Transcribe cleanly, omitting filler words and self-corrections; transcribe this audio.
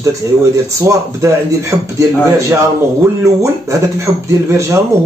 بدات الهواية ديال التصوير، بدا عندي الحب ديال ال berger allemand هو الأول. هذاك الحب ديال ال berger allemand.